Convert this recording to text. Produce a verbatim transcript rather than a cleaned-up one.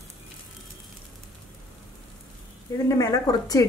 ഇതിന്റെ മേലെ കുറച്ച്.